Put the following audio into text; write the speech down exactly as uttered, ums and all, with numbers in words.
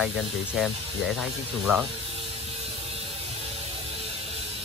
Đây cho anh chị xem dễ thấy chiếc xuồng lớn.